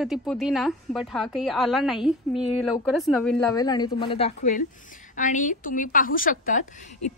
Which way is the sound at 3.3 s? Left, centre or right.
Centre.